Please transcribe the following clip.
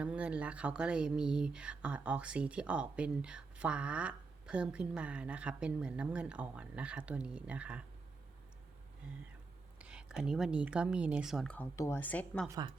น้ำเงินแล้วเขาก็เลยมีออกสีที่ออกเป็นฟ้าเพิ่มขึ้นมานะคะ เป็นเหมือนน้ำเงินอ่อนนะคะตัวนี้นะคะ คราวนี้วันนี้ก็มีในส่วนของตัวเซตมาฝาก